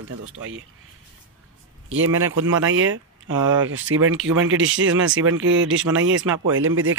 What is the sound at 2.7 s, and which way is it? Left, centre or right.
Speech, right.